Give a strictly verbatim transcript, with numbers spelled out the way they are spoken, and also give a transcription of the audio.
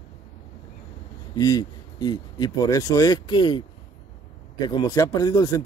Y, y, y por eso es que, que como se ha perdido el sentido